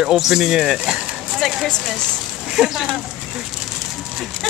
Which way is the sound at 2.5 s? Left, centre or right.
Centre.